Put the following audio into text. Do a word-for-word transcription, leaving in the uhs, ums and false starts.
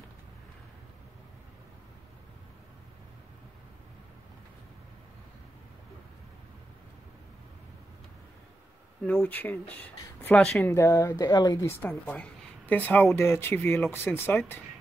No change. Flashing the, the L E D standby. This is how the T V looks inside.